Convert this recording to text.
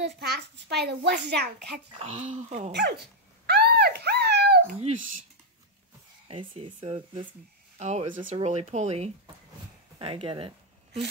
Past, the spider rushes down and catches it. Oh. Punch! Oh, cow! Yeesh. I see. So this, oh, it was just a roly-poly. I get it.